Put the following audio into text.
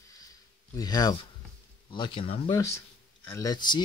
We have lucky numbers, and let's see.